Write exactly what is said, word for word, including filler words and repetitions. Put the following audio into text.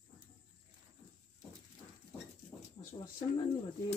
Masuk asam kan nih berarti.